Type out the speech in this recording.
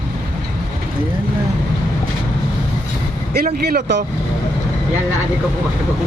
Ayan na. Ilang kilo to? Yan lang, ko po.